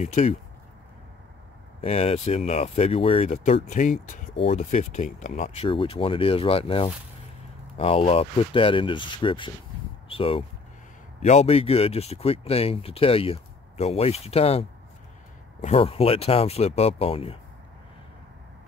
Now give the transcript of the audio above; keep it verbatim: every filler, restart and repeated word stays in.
Too. And it's in uh, February the thirteenth or the fifteenth. I'm not sure which one it is right now. I'll uh, put that in the description. So y'all be good. Just a quick thing to tell you. Don't waste your time or let time slip up on you.